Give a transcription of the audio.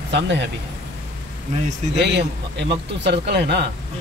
सामने है अभी। नहीं, सीधे। यही है, ये मकतूब सर्कल है ना।